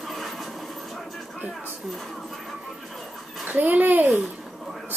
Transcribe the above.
Clearly!